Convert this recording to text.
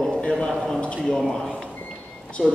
Whatever comes to your mind. So.